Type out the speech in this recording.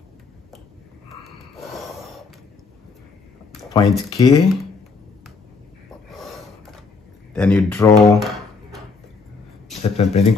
Point K. Then you draw a perpendicular.